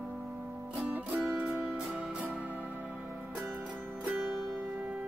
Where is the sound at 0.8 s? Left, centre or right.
Centre.